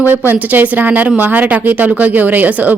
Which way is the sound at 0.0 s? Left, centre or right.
Right.